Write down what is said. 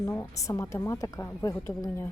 Но сама тематика виготовлення.